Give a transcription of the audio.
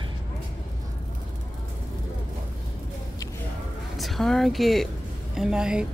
Target, and I hate